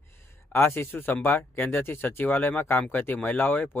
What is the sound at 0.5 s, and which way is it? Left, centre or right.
Speech, left.